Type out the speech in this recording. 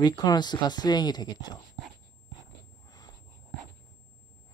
Recurrence가 수행이 되겠죠.